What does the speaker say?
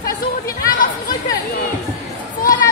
Versuche den Arm auf den Rücken. Vorder-